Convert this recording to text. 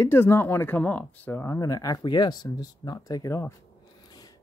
It does not want to come off, so I'm going to acquiesce and just not take it off.